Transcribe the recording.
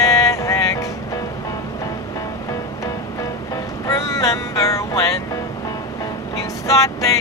Remember when you thought that